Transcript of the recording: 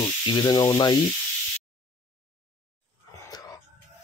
ఈ విధంగా ఉన్నాయి.